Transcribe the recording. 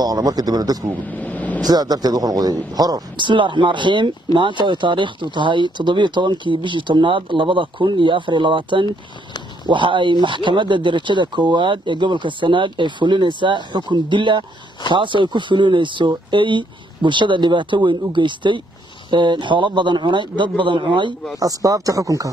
Markii dambena dadku sidaa darteed wuxuu noqday horor. Bismillahi raxmaan raxiim. Maanta oo ay taariikhdu tahay 17-kii bishii 10aad 2024, waxa ay maxkamadda darajada koowaad ee gobolka Sanaag ay fulinaysaa xukun dil ah, kaasoo ay ku fulinayso ey bulshada dhibaato weyn u geystay, xoolo badan cunay, dad badan cunay. Asbaabta xukunka.